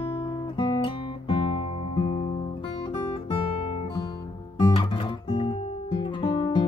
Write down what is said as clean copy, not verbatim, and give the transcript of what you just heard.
(no speech)